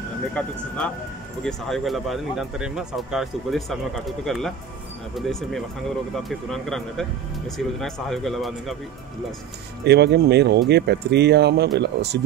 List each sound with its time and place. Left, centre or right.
0.3 s speech: centre
9.8 s speech: right